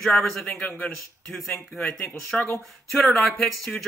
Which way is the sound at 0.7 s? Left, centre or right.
Left.